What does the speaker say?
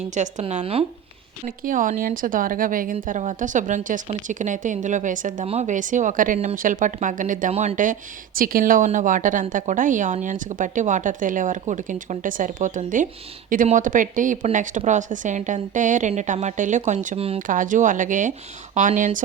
వేయించేస్తున్నాను. మనకి ఆనియన్స్ దోరగా వేగిన తర్వాత శుభ్రం చేసుకున్న చికెన్ అయితే ఇందులో వేసేద్దాము. వేసి ఒక 2 నిమిషాల పాటు మగ్గనిద్దాము. అంటే చికెన్లో ఉన్న వాటర్ అంతా కూడా ఈ ఆనియన్స్కి పట్టి వాటర్ తేలే వరకు ఉడికించుకుంటే సరిపోతుంది. ఇది మూత పెట్టి ఇప్పుడు నెక్స్ట్ ప్రాసెస్ ఏంటంటే 2 టమాటాలు, కొంచెం కాజు, అలాగే ఆనియన్స్.